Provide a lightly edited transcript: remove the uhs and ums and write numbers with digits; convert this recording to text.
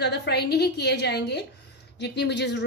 ज़्यादा फ्राई नहीं किए जाएंगे जितनी मुझे ज़रूरत।